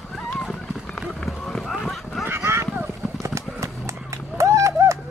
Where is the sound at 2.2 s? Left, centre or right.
Right.